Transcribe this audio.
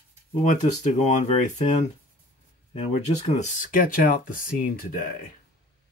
We want this to go on very thin, and we're just going to sketch out the scene today.